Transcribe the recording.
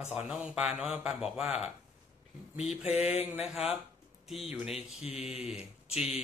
สอนน้องปังปานน้องปังปานบอกว่า มีเพลงนะครับที่อยู่ในคีย์ G